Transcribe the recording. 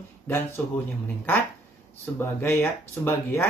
dan suhunya meningkat, sebagian.